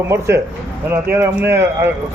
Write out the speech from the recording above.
મળશે. અને અત્યારે અમને.